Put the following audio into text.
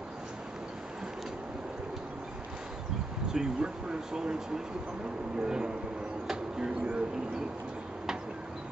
So you work for a solar installation company, or No, I got my own. You're independent? Okay.